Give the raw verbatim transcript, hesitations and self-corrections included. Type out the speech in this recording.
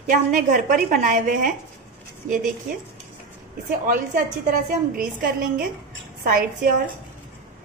ये हमने घर पर ही बनाए हुए हैं। ये देखिए, इसे ऑयल से अच्छी तरह से हम ग्रीस कर लेंगे साइड से और।